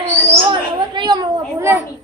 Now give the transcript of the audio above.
La otra yo me voy a poner.